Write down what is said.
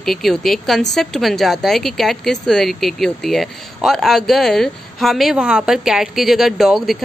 की होती है। एक कंसेप्ट बन जाता है कि कैट किस तरीके की होती है। और अगर हमें वहाँ पर कैट की जगह डॉग दिखा।